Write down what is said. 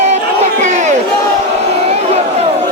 তাকবীর।